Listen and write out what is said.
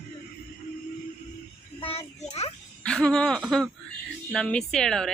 ಭಾಗ್ಯ. ನಮ್ಮ ಮಿಸ್ ಹೇಳವ್ರೆ.